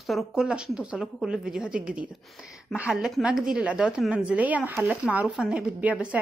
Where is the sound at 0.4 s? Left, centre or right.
Centre.